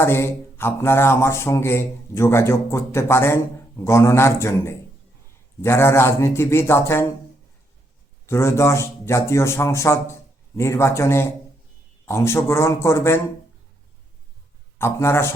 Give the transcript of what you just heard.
আপনারা আমার সঙ্গে যোগাযোগ করতে পারেন গণনার জন্যে। যারা রাজনীতিবিদ আছেন, ত্রয়োদশ জাতীয় সংসদ নির্বাচনে অংশগ্রহণ করবেন, আপনারা।